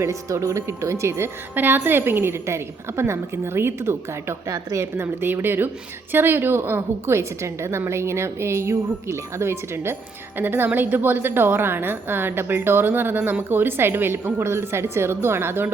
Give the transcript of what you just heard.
വെളിച്ചത്തോടു കൂടി കിട്ടുകയും ചെയ്ത്. അപ്പോൾ രാത്രിയായപ്പോൾ ഇങ്ങനെ ഇരുട്ടായിരിക്കും. അപ്പം നമുക്കിന്ന് റീത്ത് തൂക്കാം കേട്ടോ. രാത്രിയായപ്പോൾ നമ്മൾ ഇവിടെ ഒരു ചെറിയൊരു ഹുക്ക് വെച്ചിട്ടുണ്ട്. നമ്മളിങ്ങനെ യു ഹുക്കില്ലേ അത് വെച്ചിട്ടുണ്ട്. എന്നിട്ട് നമ്മൾ ഇതുപോലത്തെ ഡോറാണ്. ഡബിൾ ഡോർ എന്ന് പറയുന്നത് നമുക്ക് ഒരു സൈഡ് വലിപ്പം കൂടുതൽ, ഒരു സൈഡ് ചെറുതുമാണ്. അതുകൊണ്ട്.